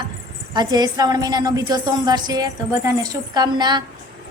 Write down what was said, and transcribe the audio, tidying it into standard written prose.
આજે શ્રાવણ મહિનાનો બીજો સોમવાર છે, તો બધાને શુભકામના.